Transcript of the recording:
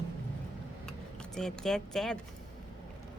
เจ็ดเจ็ดเจ็ด